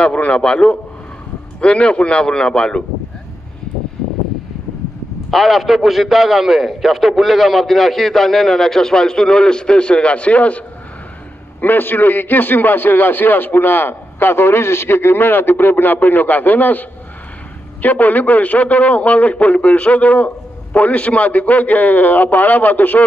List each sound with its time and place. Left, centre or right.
0.0 s a man's voice: left
5.3 s a man's voice: centre; by 10.6 s left
11.6 s a man's voice: left
17.8 s a man's voice: left